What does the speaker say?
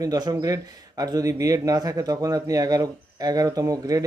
দশম গ্রেড, আর যদি বিএড না থাকে তখন আপনি 11তম গ্রেডে।